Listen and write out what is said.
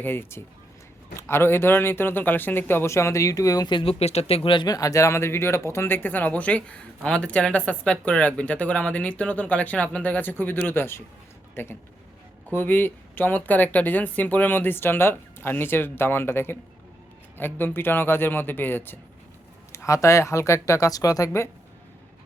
দেখিয়ে দিচ্ছি। আরও এই ধরনের নিত্য নতুন কালেকশন দেখতে অবশ্যই আমাদের ইউটিউব এবং ফেসবুক পেজটাতে ঘুরে আসবেন। আর যারা আমাদের ভিডিওটা প্রথম দেখতেছেন, অবশ্যই আমাদের চ্যানেলটা সাবস্ক্রাইব করে রাখবেন, যাতে করে আমাদের নিত্য নতুন কালেকশন আপনাদের কাছে খুবই দ্রুত আসে। দেখেন, খুবই চমৎকার একটা ডিজাইন, সিম্পলের মধ্যে স্ট্যান্ডার্ড। আর নিচের দামানটা দেখেন, একদম পিটানো কাজের মধ্যে পেয়ে যাচ্ছেন। হাতায় হালকা একটা কাজ করা থাকবে।